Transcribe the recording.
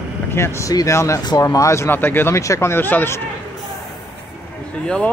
I can't see down that far. My eyes are not that good. Let me check on the other side of the street. You see yellow?